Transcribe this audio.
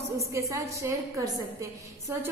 उसके साथ शेयर कर सकते हैं।